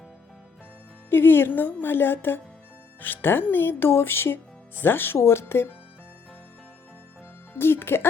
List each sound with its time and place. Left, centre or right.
1.1 s speech: left
7.5 s speech: left